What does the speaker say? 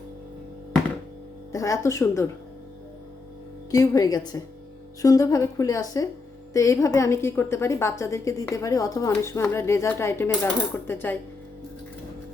দেখো এত সুন্দর কিউব হয়ে গেছে, সুন্দরভাবে খুলে আসে। তো এইভাবে আমি কি করতে পারি, বাচ্চাদেরকে দিতে পারি, অথবা অনেক সময় আমরা ডেজার্ট আইটেমে ব্যবহার করতে চাই।